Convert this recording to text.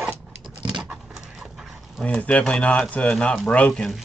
I mean, it's definitely not broken.